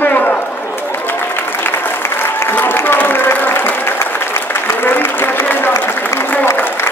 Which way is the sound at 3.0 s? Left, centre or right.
Left.